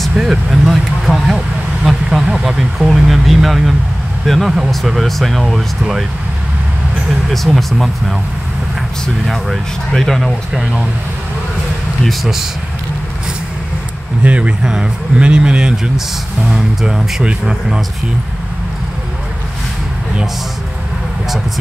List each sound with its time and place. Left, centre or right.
0.1 s speech: centre
7.2 s speech: centre
9.5 s speech: centre
10.5 s speech: centre
12.0 s speech: centre
14.2 s speech: right
14.6 s speech: centre
16.8 s speech: centre